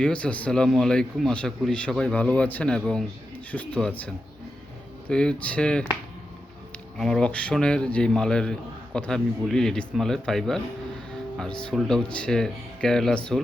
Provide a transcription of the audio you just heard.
আসসালামু আলাইকুম। আশা করি সবাই ভালো আছেন এবং সুস্থ আছেন। তো এই হচ্ছে আমার অকশনের যে মালের কথা আমি বলি, লেডিস মালের ফাইবার, আর সোলটা হচ্ছে কেরালা সোল।